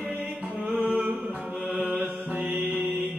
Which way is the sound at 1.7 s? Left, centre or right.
Right.